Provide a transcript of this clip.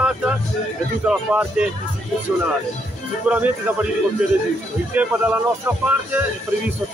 E tutta la parte istituzionale. Sicuramente siamo partiti col piede giusto. Il tempo dalla nostra parte è previsto.